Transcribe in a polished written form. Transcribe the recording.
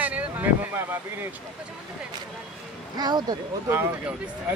మేము. వద్దు. ఓకే.